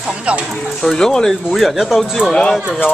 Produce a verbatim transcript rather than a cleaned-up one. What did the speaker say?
重重。除咗我哋每人一兜之外咧，仲有。